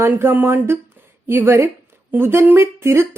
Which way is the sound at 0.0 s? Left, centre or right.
Right.